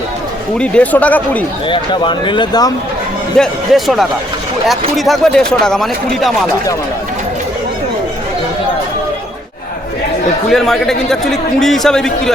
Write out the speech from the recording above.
কুড়ি 150 টাকা কুড়ি। একটা বান্ডেলের দাম 150 টাকা। এক কুড়ি থাকবে 150 টাকা, মানে 20টা মালা। এই ফুলের মার্কেটে কিন্তু অ্যাকচুয়ালি কুড়ি হিসাবে বিক্রি হয়।